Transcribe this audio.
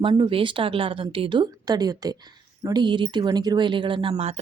ಮಣ್ಣು ವೇಸ್ಟ್ ಆಗಲಾರ್ದಂತೆ ಇದು ತಡೆಯುತ್ತೆ. ನೋಡಿ, ಈ ರೀತಿ ಒಣಗಿರುವ ಎಲೆಗಳನ್ನು ಮಾತ್ರ.